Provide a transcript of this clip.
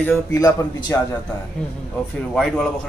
जो पीलापन पीछे आ जाता है और फिर व्हाइट वाला बकरा।